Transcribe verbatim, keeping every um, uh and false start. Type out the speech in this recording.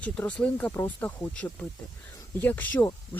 Рослинка просто хоче пити. Якщо